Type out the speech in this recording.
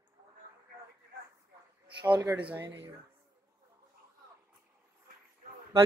Shawl का design है ये।